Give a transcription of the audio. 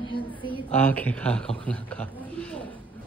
โอเคค่ะขอบคุณค่ะ。